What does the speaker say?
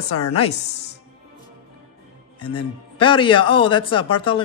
SR, nice. And then Peria, oh, that's Bartholomew.